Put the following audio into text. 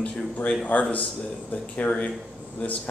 To great artists that carry this.